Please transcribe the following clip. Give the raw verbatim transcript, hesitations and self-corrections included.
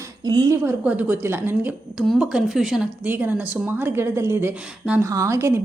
ಇಲ್ಲಿವರೆಗೂ ಅದು ಗೊತ್ತಿಲ್ಲ ನನಗೆ, ತುಂಬ ಕನ್ಫ್ಯೂಷನ್ ಆಗ್ತದೆ. ಈಗ ನನ್ನ ಸುಮಾರು ಗಿಡದಲ್ಲಿದೆ, ನಾನು ಹಾಗೇನೆ.